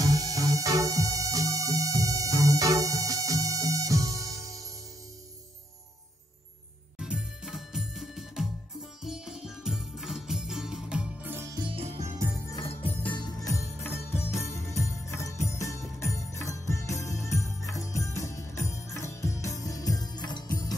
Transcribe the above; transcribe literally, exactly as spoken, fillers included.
(no speech)